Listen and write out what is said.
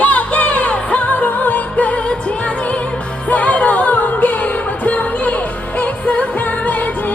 서로의 끝이 아닌 새로운 길모퉁이 익숙함에.